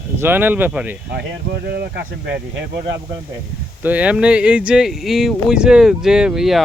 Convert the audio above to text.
জয়নাল ব্যাপারী। হ্যাঁ, এরপর কাসেম বেহারি, এরপর আবু কালাম বেহারি। তো এমনি এই যে ওই যে যে ইয়া।